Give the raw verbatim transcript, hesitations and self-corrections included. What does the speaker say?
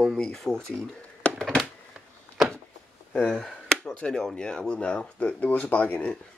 One week fourteen. Uh, not turned it on yet, I will now. There, there was a bag in it.